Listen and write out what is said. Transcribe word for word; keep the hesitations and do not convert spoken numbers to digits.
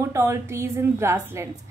Tall trees in grasslands.